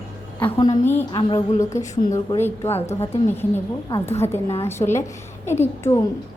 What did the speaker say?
এখন আমি আমড়াগুলোকে সুন্দর করে একটু আলতো হাতে মেখে নেব। আলতো হাতে না, আসলে এটা একটু।